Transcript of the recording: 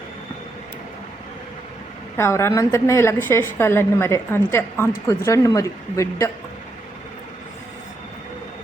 ఎవరన్నంతటినే ఇలాగ చేసుకోవాలండి మరి, అంతే, అంత కుదరండి మరి బిడ్డ.